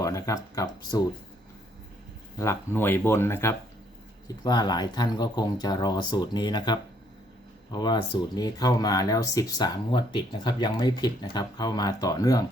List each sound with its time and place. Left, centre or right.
0.0 s speech: centre
2.4 s speech: centre